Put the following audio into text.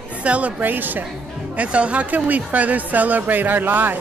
Celebration. And so how can we further celebrate our lives?